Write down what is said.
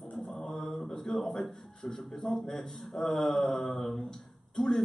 Enfin, parce que, en fait, je plaisante, mais tous les